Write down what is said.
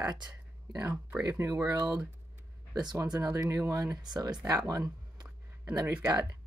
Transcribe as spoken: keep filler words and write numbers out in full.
You know, Brave New World. This one's another new one. So is that one. And then we've got